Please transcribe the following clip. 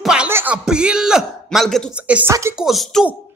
Pale anpil, malgre tout sa, e sa ki koz tou.